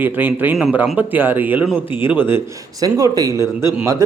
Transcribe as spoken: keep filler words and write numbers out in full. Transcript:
Train train number ஐம்பத்தி ஆறு எழுநூற்றி இருபது செங்கோட்டையிலிருந்து மதுரை.